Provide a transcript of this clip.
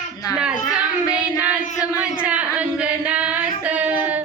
नाच आंबे नाच माझ्या अंगणात.